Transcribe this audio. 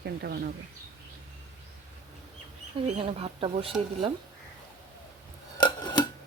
চিকেনটা বানাবো। এখানে ভাতটা বসিয়ে দিলাম।